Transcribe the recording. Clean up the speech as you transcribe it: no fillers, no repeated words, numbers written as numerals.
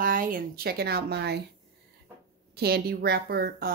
And checking out my candy wrapper.